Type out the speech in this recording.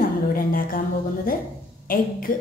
നമ്മളിവിടെ ഉണ്ടാക്കാൻ പോകുന്നത് എഗ്ഗ്.